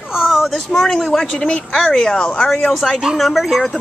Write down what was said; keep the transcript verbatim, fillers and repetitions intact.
Oh, this morning we want you to meet Ariel. Ariel's I D number here at the